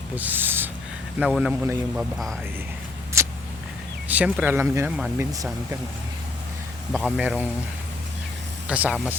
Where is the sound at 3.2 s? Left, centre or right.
Centre.